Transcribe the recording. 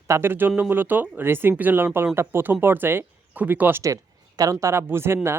তাদের জন্য মূলত রেসিং পিজন লালন পালনটা প্রথম পর্যায়ে খুবই কষ্টের, কারণ তারা বুঝেন না।